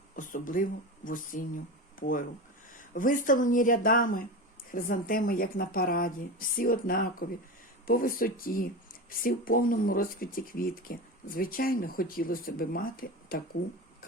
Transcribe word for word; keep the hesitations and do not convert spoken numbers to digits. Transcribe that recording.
Особливо в осінню пору. Виставлені рядами хризантеми, як на параді, всі однакові, по висоті, всі в повному розквіті квітки. Звичайно, хотілося би мати таку.